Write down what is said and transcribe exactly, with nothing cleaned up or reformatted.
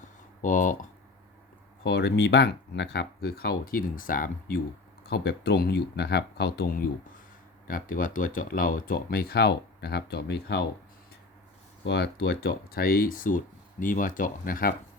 พอ พอมีบ้างนะครับ คือเข้าที่ หนึ่งสาม อยู่เข้าแบบตรงอยู่นะครับ เข้าตรงอยู่ นะครับแต่ว่าตัวเจาะเราเจาะไม่เข้านะครับ เจาะไม่เข้า เพราะว่าตัวเจาะใช้สูตรนี้ว่าเจาะนะครับ